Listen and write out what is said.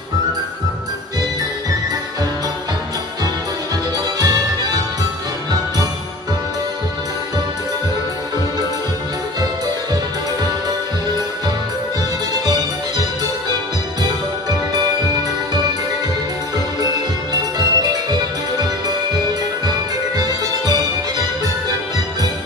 (no speech)